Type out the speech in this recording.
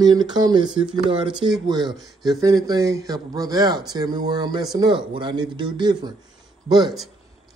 Me in the comments if you know how to TIG weld. If anything, help a brother out. Tell me where I'm messing up, what I need to do different. But